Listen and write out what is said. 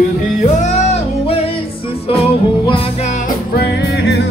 The oasis, oh, I got friends.